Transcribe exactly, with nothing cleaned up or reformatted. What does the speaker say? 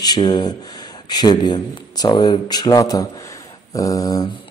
siebie. Całe trzy lata.